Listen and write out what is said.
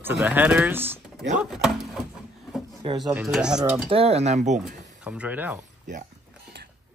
To the headers. Yep. Here's up to the header up there, and then boom. Comes right out. Yeah.